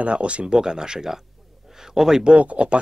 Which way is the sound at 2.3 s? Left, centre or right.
Right.